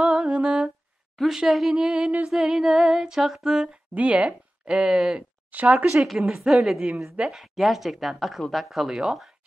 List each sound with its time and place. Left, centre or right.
0.0 s humming: centre
1.1 s a sound: centre
3.9 s speech: right
5.5 s speech: right
5.9 s speech: centre